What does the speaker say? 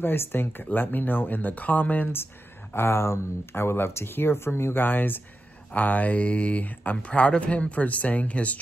You guys think? Let me know in the comments. I would love to hear from you guys. I'm proud of him for saying his